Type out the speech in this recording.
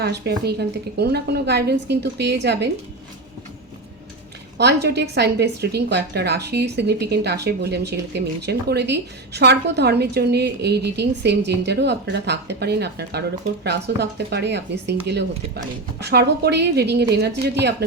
আসবে, আপনি এখান থেকে কোনো না কোনো গাইডেন্স কিন্তু পেয়ে যাবেন। All zodiac sign based reading, কয়েকটা রাশি সিগনিফিকেন্ট আসে বলে আমি সেগুলোকে মেনশন করে দিই। সর্বধর্মের জন্য এই রিডিং, সেম জেন্ডারও আপনারা থাকতে পারেন, আপনার কারোর ওপর ক্রাশও থাকতে পারে, আপনি সিঙ্গেলও হতে পারেন। সর্বোপরি রিডিংয়ের এনার্জি যদি আপনার